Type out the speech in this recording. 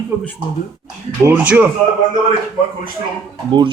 Konuşmadı. Burcu. Abi bende var ekipman, konuşturalım. Burcu.